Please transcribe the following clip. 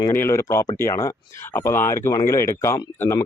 അങ്ങനെയുള്ള ഒരു പ്രോപ്പർട്ടിയാണ്. അപ്പോൾ അത് ആർക്ക് വേണമെങ്കിലും എടുക്കാം. നമുക്ക്.